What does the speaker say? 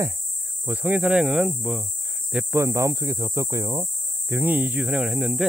뭐 성인 산행은 뭐 몇 번 마음속에서 없었고요. 능이 2주 산행을 했는데.